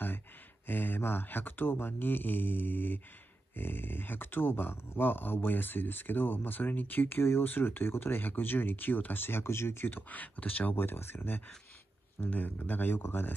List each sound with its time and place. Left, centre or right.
0.7 s speech: left
10.0 s speech: left
10.8 s speech: left
12.4 s speech: left